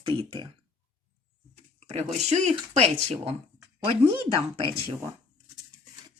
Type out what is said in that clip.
Пригощу їх печивом. Одній дам печиво.